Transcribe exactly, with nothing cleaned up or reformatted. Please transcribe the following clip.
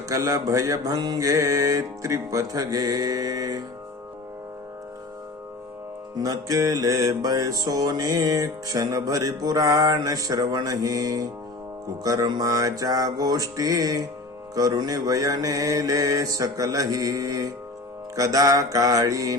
सकल भयभंगे त्रिपथगे. न केले बैसोनी क्षणभरी पुराण श्रवणही, कुकर्माच्या गोष्टी करुणी वयनेले सकलही. कदा काळी.